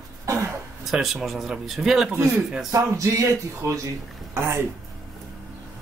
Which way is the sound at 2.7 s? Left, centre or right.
Right.